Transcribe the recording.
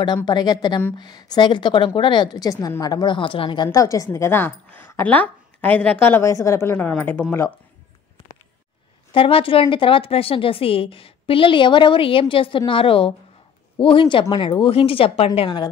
పరిగెత్తడం, సైకిల్ తొక్కడం కూడా వచ్చేసింది అనమాట. 3వ సంవత్సరానికి అంతా వచ్చేసింది కదా. అట్లా 5 రకాల వయసు గల పిల్లలు ఉన్నారు అనమాట ఈ బొమ్మలో. తర్వాత చూడండి, తర్వాత ప్రశ్న వచ్చేసి పిల్లలు ఎవరెవరు ఏం చేస్తున్నారో ఊహించి చెప్పమన్నాడు. ఊహించి చెప్పండి అన్నాడు కదా.